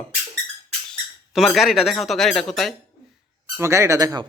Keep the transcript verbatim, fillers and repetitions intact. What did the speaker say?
তোমার গাড়িটা দেখাও তো, গাড়িটা কোথায়? তোমার গাড়িটা দেখাও।